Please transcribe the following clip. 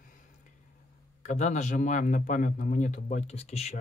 Когда нажимаем на памятную монету «Батьківське щастя»,